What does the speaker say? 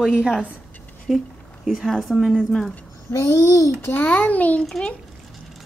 What he has. See? He has them in his mouth.